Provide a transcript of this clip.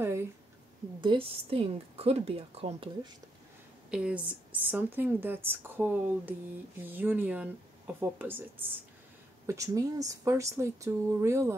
Way this thing could be accomplished is something that's called the union of opposites, which means firstly to realize.